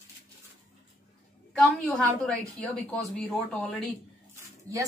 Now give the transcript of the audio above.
Come you have to write here because we wrote already. Yes.